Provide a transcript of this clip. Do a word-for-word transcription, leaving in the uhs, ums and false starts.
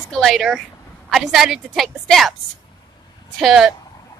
Escalator, I decided to take the steps to.